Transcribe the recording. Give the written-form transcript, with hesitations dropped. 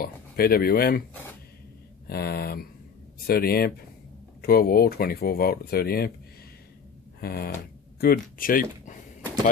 PWM, 30 amp, 12 or 24 volt to 30 amp. Good, cheap.